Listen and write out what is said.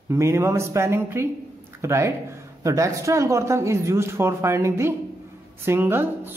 Minimum spanning tree, right? The Dijkstra algorithm is used for finding the single.